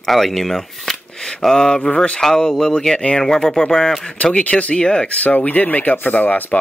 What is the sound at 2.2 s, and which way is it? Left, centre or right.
Speech, centre.